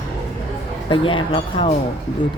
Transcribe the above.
ไปแยกแล้วเข้ายู